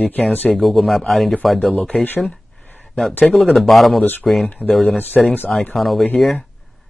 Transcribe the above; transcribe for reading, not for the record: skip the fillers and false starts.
You can see Google Map identified the location. Now take a look at the bottom of the screen. There is a settings icon over here.